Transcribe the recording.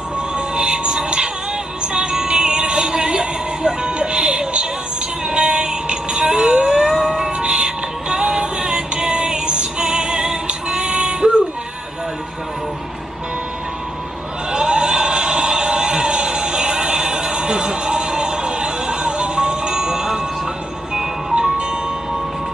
Sometimes I need a friend just to make it through another day spent with. Alis na ako.